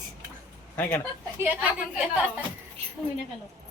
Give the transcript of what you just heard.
आहे का ना? तुम्ही नका लावू.